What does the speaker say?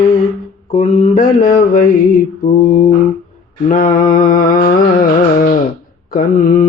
కొండల వైపు నా కన్ను.